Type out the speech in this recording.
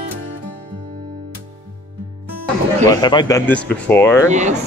But have I done this before? Yes.